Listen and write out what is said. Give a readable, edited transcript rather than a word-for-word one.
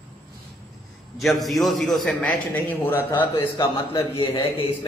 जब 0 0 से मैच नहीं हो रहा था तो इसका मतलब यह है कि इसमें।